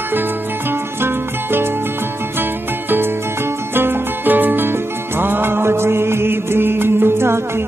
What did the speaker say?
আজ এই দিনটাকে।